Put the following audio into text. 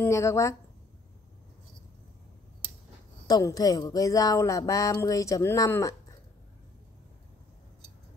Nha các bác. Tổng thể của cây dao là 30.5 ạ.